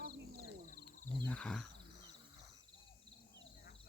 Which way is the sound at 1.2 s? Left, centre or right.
Centre.